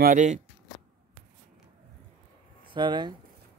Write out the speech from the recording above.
हमारे सर हैं।